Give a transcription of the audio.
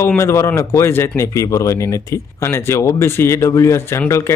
ઉમેદવારોને કોઈ જાતની ફી ભરવાની નથી અને જે OBC, EWS, general.